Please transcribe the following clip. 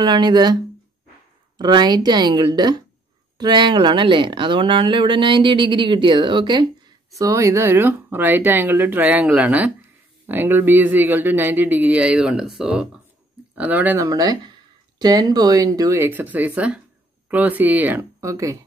ആണിത്? Right angled triangle ആണല്ലേ? അതുകൊണ്ടാണല്ലോ ഇവിടെ 90 ഡിഗ്രി കിട്ടിയത്. ഓക്കെ, സോ ഇതൊരു right angled triangle ആണ്, angle B is equal to 90 degree ആയതുകൊണ്ട്. സോ അതോടെ നമ്മുടെ 10.2 എക്സർസൈസ് ക്ലോസ് ചെയ്യുകയാണ്. ഓക്കെ.